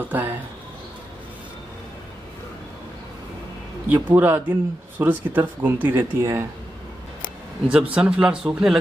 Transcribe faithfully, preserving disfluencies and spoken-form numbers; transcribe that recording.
होता है। ये पूरा दिन सूरज की तरफ घूमती रहती है। जब सनफ्लावर सूखने लग।